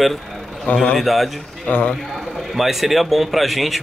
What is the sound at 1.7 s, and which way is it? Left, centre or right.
Speech, left.